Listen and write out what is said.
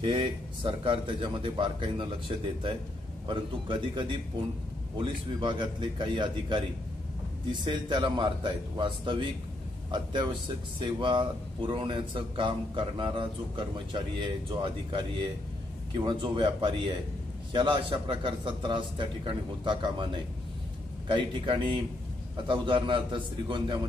हे सरकार त्याच्यामध्ये बारकाईनं लक्ष देत आहे. परंतु कधी कधी पोलीस विभागातले काही अधिकारी दिसेल त्याला मारतायत. वास्तविक अत्यावश्यक सेवा पुरवण्याचं काम करणारा जो कर्मचारी आहे, जो अधिकारी आहे किंवा जो व्यापारी आहे, ह्याला अशा प्रकारचा त्रास त्या ठिकाणी होता कामा नये. काही ठिकाणी आता उदाहरणार्थ श्रीगोंद्यामध्ये.